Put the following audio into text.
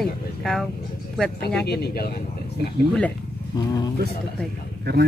Kalau buat penyakit gula, itu sudah baik. Karena.